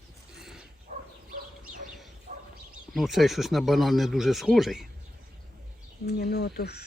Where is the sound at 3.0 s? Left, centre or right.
Centre.